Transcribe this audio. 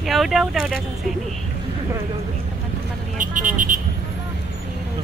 Ya udah selesai nih. Teman-teman lihat tuh.